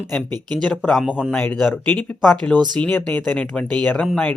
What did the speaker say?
MP Kinjarapu Rammohan Naidu గారు TDP పార్టీలో senior నేత అయినటువంటి ఎర్రం నాయుడు.